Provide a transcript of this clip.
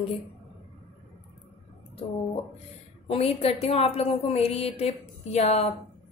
तो उम्मीद करती हूँ आप लोगों को मेरी ये टिप या।